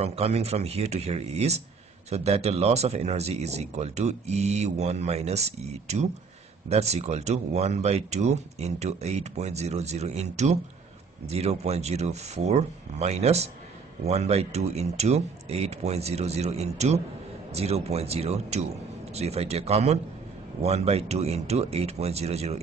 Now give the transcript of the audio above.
Coming from here to here is, so that the loss of energy is equal to E1 minus E2, that's equal to 1 by 2 into 8.00 into 0.04 minus 1 by 2 into 8.00 into 0.02. So if I take common, 1 by 2 into 8.00.